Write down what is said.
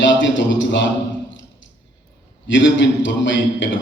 எல்லாத்தையும் தொகுத்துதான் இரும்பின் தொன்மை என்ற.